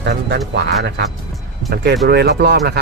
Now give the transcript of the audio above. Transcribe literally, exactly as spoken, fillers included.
ด้านด้านขวานะครับ สังเกตบริเวณรอบๆนะครับ